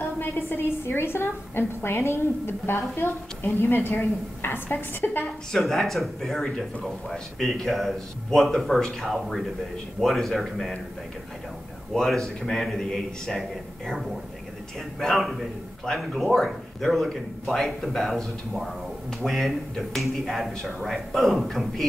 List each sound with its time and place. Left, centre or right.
0.0 s a woman's voice: left
5.5 s speech: centre
11.9 s a man's voice: centre
15.0 s speech: centre